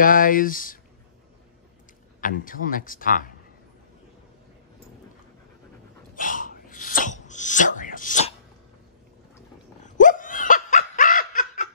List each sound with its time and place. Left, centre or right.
0.0 s speech: left
2.2 s speech: left
6.1 s gasp: left
9.8 s laughter: left